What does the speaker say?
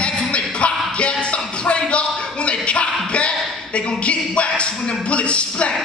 When they pop gas, I'm prayed up. When they cock back, they gon' get waxed when them bullets splat.